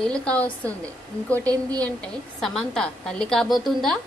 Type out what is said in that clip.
ఏళ్ళు కావస్తుంది. ఇంకోటి ఏంది అంటే సమంత తల్లి కాబోతుందా?